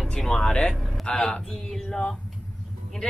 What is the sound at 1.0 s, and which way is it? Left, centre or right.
Speech, centre.